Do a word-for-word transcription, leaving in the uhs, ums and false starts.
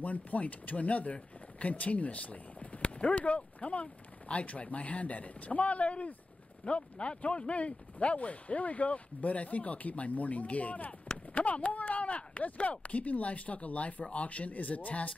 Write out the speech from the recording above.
One point to another continuously. Here we go. Come on. I tried my hand at it. Come on, ladies. Nope, not towards me. That way. Here we go. But I think I'll keep my morning gig. Come on, move it on out. Let's go. Keeping livestock alive for auction is a task.